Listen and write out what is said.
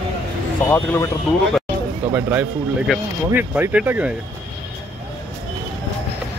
7 kilometre दूर होता है। तो भाई ड्राई फ्रूट लेकर, भाई टेटा क्यों है ये?